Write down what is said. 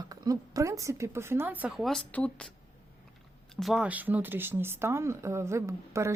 Ну, в принципі, по фінансах у вас тут ваш внутрішній стан, ви.